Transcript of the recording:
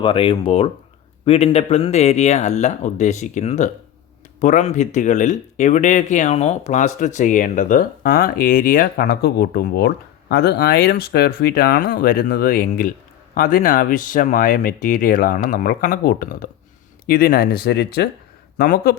പറയുമ്പോൾ വീടിന്റെ plinth area അല്ല ഉദ്ദേശിക്കുന്നത്. പുറം ഭിത്തികളിൽ എവിടെയൊക്കെയാണോ പ്ലാസ്റ്റർ ചെയ്യേണ്ടത് ആ ഏരിയ കണക്ക് കൂട്ടുമ്പോൾ അത് 1000 സ്ക്വയർ ഫീറ്റ് ആണ് വരുന്നത് എങ്കിൽ അതിനാവശ്യമായ മെറ്റീരിയലാണ് നമ്മൾ കണക്ക് കൂട്ടുന്നത്. ഇതിനനുസരിച്ച് നമുക്ക്.